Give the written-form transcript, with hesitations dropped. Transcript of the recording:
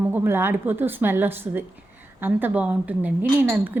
గుమగుమలాడిపోతూ smell వస్తుంది, అంత బాగుంటుందండి. నేను అందుకు.